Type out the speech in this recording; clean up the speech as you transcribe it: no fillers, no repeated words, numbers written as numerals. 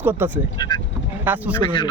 করতেছে, কাজ করতেছে।